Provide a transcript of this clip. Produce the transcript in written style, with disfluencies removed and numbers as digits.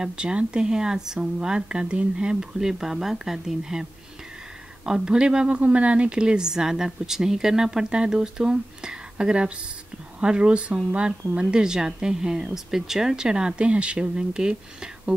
आप जानते हैं आज सोमवार का दिन है, भोले बाबा का दिन है और भोले बाबा को मनाने के लिए ज़्यादा कुछ नहीं करना पड़ता है दोस्तों। अगर आप हर रोज़ सोमवार को मंदिर जाते हैं, उस पर जल चढ़ाते हैं शिवलिंग के।